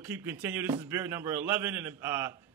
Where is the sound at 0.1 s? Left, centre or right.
Centre.